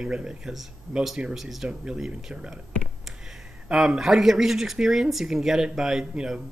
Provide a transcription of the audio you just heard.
Rid of it because most universities don't really even care about it. How do you get research experience? You can get it by,